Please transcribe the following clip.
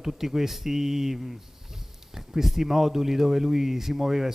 Tutti questi moduli dove lui si muoveva.